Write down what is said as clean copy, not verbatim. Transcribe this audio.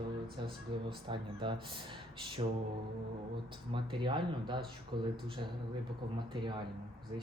Це особливо останнє, да, що от матеріально, да, що коли дуже глибоко в матеріальну.